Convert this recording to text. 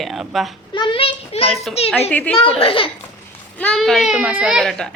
అబ్బా, కల్టు అయితే ఇది కల్టు మసాలారట.